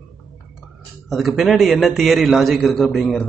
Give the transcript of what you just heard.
அதுக்கு பின்னாடி என்ன தியரி லாஜிக் இருக்குது அப்படிங்கிறத.